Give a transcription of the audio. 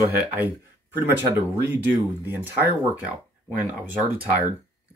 I pretty much had to redo the entire workout when I was already tired.